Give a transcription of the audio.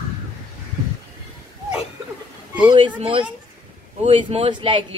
Who is most likely?